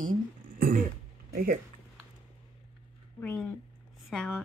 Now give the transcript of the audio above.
Right here. Green sour.